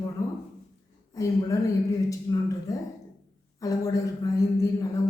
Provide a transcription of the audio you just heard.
போகணும். ஐம்புலனை எப்படி வச்சுக்கணுன்றத அளவோடு இருக்கணும். ஐந்தின் அளவு.